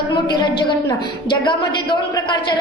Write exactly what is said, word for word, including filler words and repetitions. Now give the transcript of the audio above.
मोठी राज्यघटना. जगामध्ये दोन प्रकारच्या.